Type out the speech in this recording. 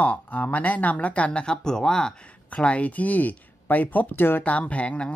มาแนะนำแล้วกันนะครับ เผื่อว่าใครที่ไปพบเจอตามแผงหนัง